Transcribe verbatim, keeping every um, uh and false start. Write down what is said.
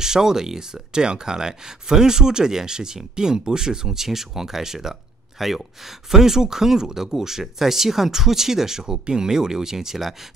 烧的意思。这样看来，焚书这件事情并不是从秦始皇开始的。还有焚书坑儒的故事，在西汉初期的时候并没有流行起来。